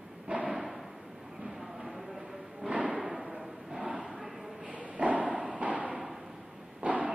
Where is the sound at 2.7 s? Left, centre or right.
Right.